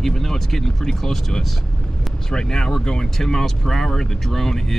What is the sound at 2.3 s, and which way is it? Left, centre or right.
Speech, centre.